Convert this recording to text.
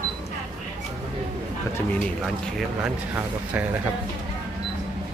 ก็จะมีนี่ร้านเคฟร้านชากาแฟนะครับ